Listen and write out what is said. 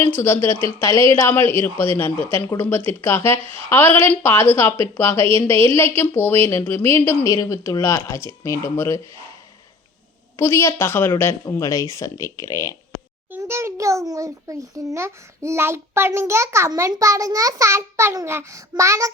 சுதந்திரத்தில் தலையிடாமல் இருப்பது நன்று. தன் குடும்பத்திற்காக, அவர்களின் பாதுகாப்பிற்காக எந்த எல்லைக்கும் போவேன் என்று மீண்டும் நிரூபித்துள்ளார் அஜித். மீண்டும் ஒரு புதிய தகவலுடன் உங்களை சந்திக்கிறேன். இந்த வீடியோ உங்களுக்கு பிடிச்சிருந்தா லைக் பண்ணுங்க, கமெண்ட் பண்ணுங்க, ஷேர் பண்ணுங்க.